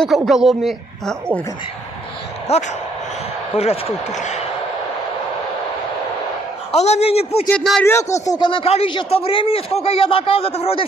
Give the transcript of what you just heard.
Уголовные органы. Так? Лжец культуры. Она меня не пустит на реку, сука, на количество времени, сколько я доказываю, вроде.